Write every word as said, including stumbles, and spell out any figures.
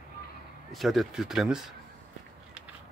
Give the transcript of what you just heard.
İki adet filtremiz.